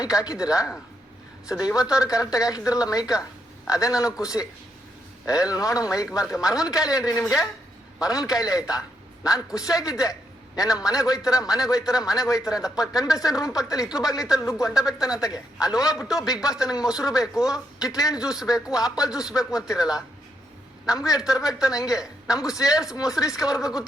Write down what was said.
Mic ಹಾಕಿದ್ದೀರಾ? ಸದ್ಯ ಇವತ್ತಾರು ಕರೆಕ್ಟಾಗಿ ಹಾಕಿದ್ರಲ್ಲ ಮೈಕ, ಅದೇ ನನಗೆ ಖುಷಿ. ಎಲ್ಲಿ ನೋಡು ಮೈಕ್ ಮಾಡ್ಕ ಮರಮನ್ ಕಾಯಿಲೆ ಏನ್ರಿ ನಿಮ್ಗೆ? ಮರಮನ್ ಕಾಯಿಲೆ ಆಯ್ತಾ? ನಾನು ಖುಷಿಯಾಗಿದ್ದೆ, ನನ್ನ ಮನೆಗೆ ಹೋಯ್ತಾರ, ಮನೆಗೆ ಹೋಯ್ತಾರ, ಮನೆಗೆ ಹೋಯ್ತಾರ ಅಂತ. ಕನ್ವೆನ್ಷನ್ ರೂಮ್ ಪಕ್ಕದಲ್ಲಿ ಇತ್ಲು ಬಾಗ್ಲಿ ಇತ್ತಲ್ಲಿ ನುಗ್ಗು ಹೊಂಟ ಬೇಕ್ತಾನೆ ಅಂತಾಗೆ. ಅಲ್ಲಿ ಹೋಗ್ಬಿಟ್ಟು ಬಿಗ್ ಬಾಸ್ ನನಗೆ ಮೊಸರು ಬೇಕು, ಕಿತ್ಲೆ ಹಣ್ಣು ಜ್ಯೂಸ್ ಬೇಕು, ಆಪಲ್ ಜ್ಯೂಸ್ ಬೇಕು ಅಂತಿರಲ್ಲ, ನಮಗೂ ಎಷ್ಟು ತರ್ಬೇಕು ತಾನೆ ಹಂಗೆ? ನಮಗೂ ಸೇರ್ಸ್ ಮೊಸರು ಇಸ್ಕೊ ಬರ್ಬೇಕು.